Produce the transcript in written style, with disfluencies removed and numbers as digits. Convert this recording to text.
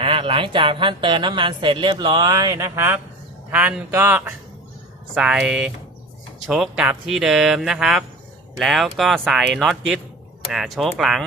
หลังจากท่านเติมน้ำมันเสร็จเรียบร้อยนะครับ ท่านก็ ใส่ โช้คกลับที่เดิมนะครับ แล้วก็ใส่น็อตยึดโช้คหลัง